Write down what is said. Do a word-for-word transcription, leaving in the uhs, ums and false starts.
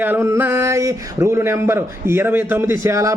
ఉన్నాయి. Rule number ఇరవై తొమ్మిది చాలా.